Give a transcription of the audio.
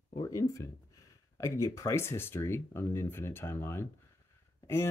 or infinite. I could get price history on an infinite timeline. And